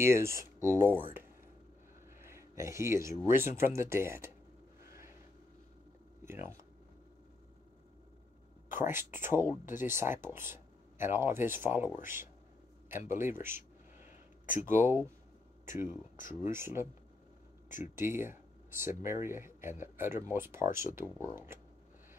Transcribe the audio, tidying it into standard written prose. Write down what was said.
Is Lord. And he is risen from the dead. You know, Christ told the disciples and all of his followers and believers to go to Jerusalem, Judea, Samaria, and the uttermost parts of the world.